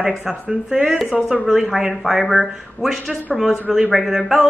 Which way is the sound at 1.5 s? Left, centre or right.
Centre.